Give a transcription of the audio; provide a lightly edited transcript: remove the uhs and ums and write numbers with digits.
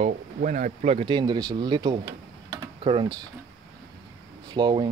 When I plug it in, there is a little current flowing.